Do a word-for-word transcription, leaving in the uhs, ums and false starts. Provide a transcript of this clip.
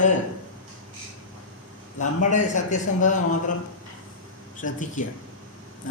നമ്മുടെ സത്യസന്ധത മാത്രം ശ്രദ്ധിക്കുക.